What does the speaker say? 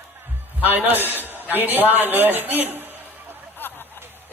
ไอ้นั่นดิ้นพลาดเลย ดิ้น